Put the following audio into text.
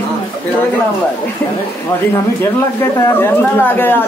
एक नंबर। अरे, वही हमें डर लग गया था यार। डर ना लागे यार।